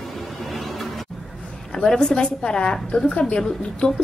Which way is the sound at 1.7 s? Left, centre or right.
Centre.